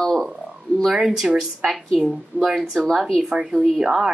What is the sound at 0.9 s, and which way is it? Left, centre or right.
A woman's voice, centre.